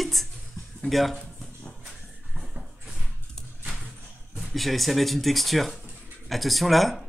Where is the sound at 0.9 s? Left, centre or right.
Centre.